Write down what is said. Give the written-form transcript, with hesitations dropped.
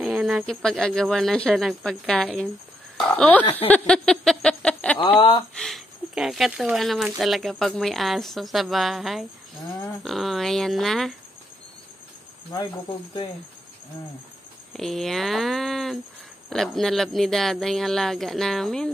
Ayan, nakipag-agawan na siya ng pagkain. Oh! Ah. Kakatuwa naman talaga pag may aso sa bahay. Oh, ayan na. May bukog to eh. Ayan. Love na love ni Dada yung alaga namin.